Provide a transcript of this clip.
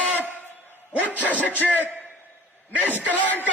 उच्च शिक्षित, निष्कलंक.